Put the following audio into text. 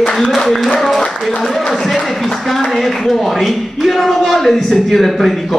E la loro sede fiscale è fuori, io non ho voglia di sentire il predicò.